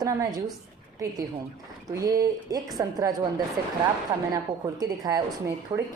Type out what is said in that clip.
उतना मैं जूस पीती हूँ। तो ये एक संतरा जो अंदर से ख़राब था, मैंने आपको खोल के दिखाया, उसमें थोड़े।